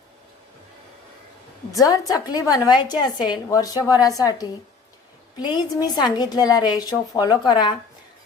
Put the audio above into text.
जर चकली बनवायची असेल वर्षभरासाठी, प्लीज मी सांगितलेला रेशो फॉलो करा.